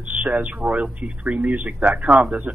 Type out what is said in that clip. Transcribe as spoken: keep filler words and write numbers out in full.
says royalty free music dot com. Doesn't